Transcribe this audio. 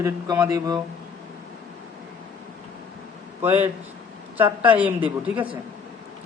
কমা দিব, পরে চারটা এম দেব, ঠিক আছে?